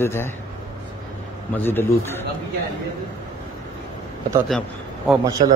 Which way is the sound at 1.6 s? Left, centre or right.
Centre.